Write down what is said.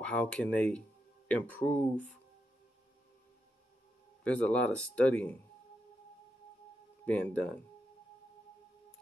How can they improve? There's a lot of studying being done.